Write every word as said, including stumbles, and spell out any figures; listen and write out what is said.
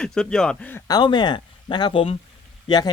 สุดยอด เอาแม่นะครับผมอยากให้